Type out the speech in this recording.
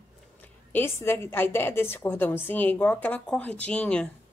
A ideia desse cordãozinho é igual aquela cordinha.